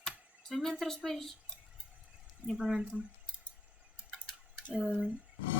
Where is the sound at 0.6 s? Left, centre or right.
Centre.